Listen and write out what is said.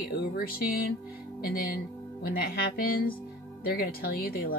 Over soon. And then when that happens, they're going to tell you they love.